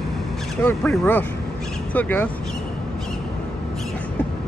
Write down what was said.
They look pretty rough. What's up, guys?